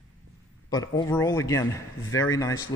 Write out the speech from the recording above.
But overall, again, very nice.